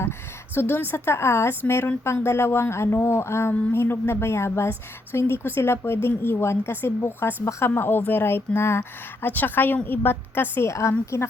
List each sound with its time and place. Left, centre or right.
0.5 s speech: left